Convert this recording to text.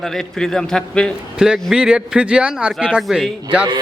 Red Friesian থাকবে। ফ্লেকভি, red Friesian, আর কি থাকবে? জার্সি।